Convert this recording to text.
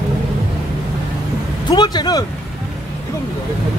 두 번째는 이겁니다.